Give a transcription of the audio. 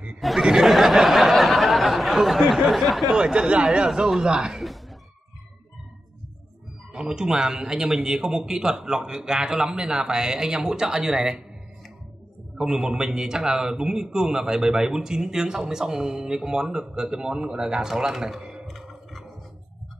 Không phải chân dài, đấy là râu dài. Nói chung là anh em mình thì không có kỹ thuật lọc gà cho lắm nên là phải anh em hỗ trợ như này này. Không được một mình thì chắc là đúng như cương là phải 77 49 tiếng sau mới xong mới có món được cái món gọi là gà xào lăn này.